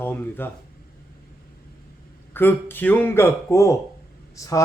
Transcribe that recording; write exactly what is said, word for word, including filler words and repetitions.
나옵니다. 그 기운 갖고.